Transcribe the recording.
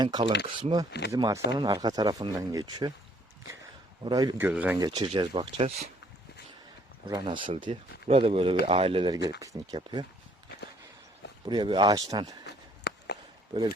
En kalın kısmı bizim arsanın arka tarafından geçiyor. Orayı bir gözden geçireceğiz, bakacağız. Bura nasıl diye. Burada böyle bir aileler gelip piknik yapıyor. Buraya bir ağaçtan böyle bir